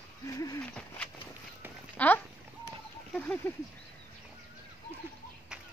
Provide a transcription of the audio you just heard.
เอ้า